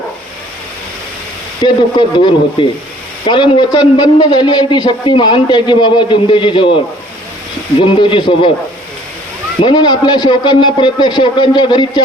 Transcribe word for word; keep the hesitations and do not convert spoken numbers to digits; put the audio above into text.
ते दुःख दूर होते, कारण वचन बंद झाली आहे ती शक्ती महान त्यागी बाबा जुमदेवजी जवळ, जुमदेवजी सोबत. म्हणून आपल्या सेवकांना, प्रत्येक सेवकांच्या घरी.